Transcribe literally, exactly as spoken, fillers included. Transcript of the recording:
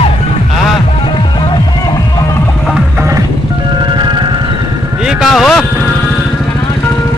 हाँ ये का हो?